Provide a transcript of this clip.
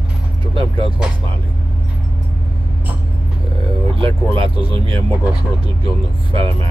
Csak nem kellett használni. Hogy lekorlátozni, hogy milyen magasra tudjon felemelni.